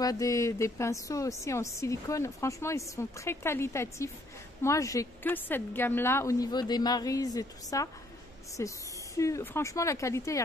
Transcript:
Des pinceaux aussi en silicone. Franchement, ils sont très qualitatifs. Moi, j'ai que cette gamme-là au niveau des Maryse et tout ça. Franchement, la qualité, il n'y a